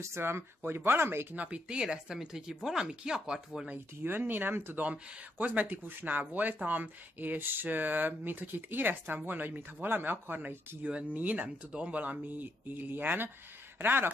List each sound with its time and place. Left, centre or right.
0.2 s speech: right
1.3 s speech: right
4.0 s speech: right
5.4 s speech: right